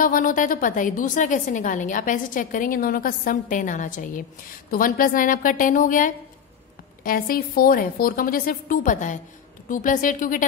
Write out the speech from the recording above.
का 1 होता है तो पता ही, दूसरा कैसे निकालेंगे? आप ऐसे चेक करेंगे, इन दोनों का सम 10 आना चाहिए। तो 1 + 9 आपका 10 हो गया है। ऐसे ही 4 है, 4 का मुझे सिर्फ 2 पता है, तो 2 + 8 क्योंकि 10।